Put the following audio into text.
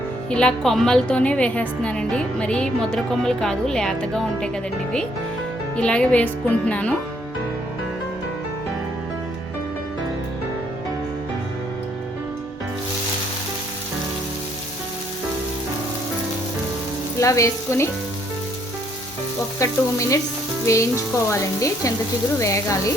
ఇలా కొమ్మలతోనే వేసేస్తున్నానండి, మరి ముద్ర కొమ్మలు కాదు, లేతగా ఉంటాయి కదండి ఇవి. ఇలాగే వేసుకుంటున్నాను. ఇలా వేసుకుని ఒక్క 2 మినిట్స్ వేయించుకోవాలండి. చింత చిగురు వేగాలి.